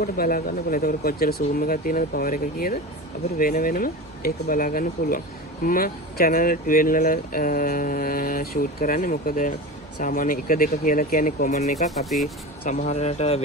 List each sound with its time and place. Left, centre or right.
0.0 s speech: left